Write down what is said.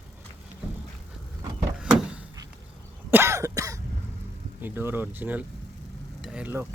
ఈ door original, టైర్లో.